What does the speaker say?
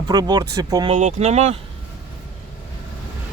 У приборці помилок нема.